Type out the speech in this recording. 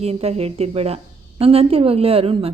ಅಂತ ಹೇಳ್ತಿರ್ಬೇಡ. ಹಂಗಂತಿರುವಾಗಲೇ ಅರುಣ್.